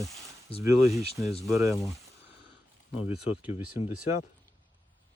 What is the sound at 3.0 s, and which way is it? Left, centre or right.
Speech, centre.